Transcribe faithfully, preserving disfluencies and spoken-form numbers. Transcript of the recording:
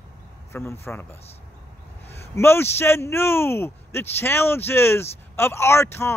from in front of us. Moshe knew the challenges of our time.